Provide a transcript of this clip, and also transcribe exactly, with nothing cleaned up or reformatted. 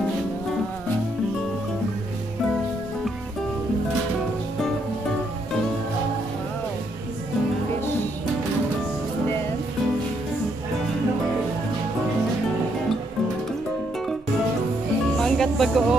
Wow. Fish. Then, manggat bagoong.